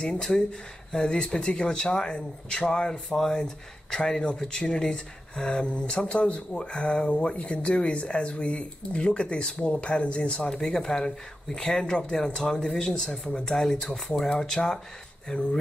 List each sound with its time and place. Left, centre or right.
0.2 s speech: centre
1.0 s speech: left